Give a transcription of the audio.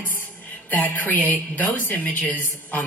That create those images on.